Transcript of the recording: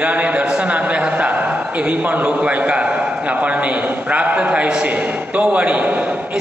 હીરાને દર્શન આપ્યા હતા એવી પણ લોકવાયકા આપણને પ્રાપ્ત થાય છે. તો વળી એ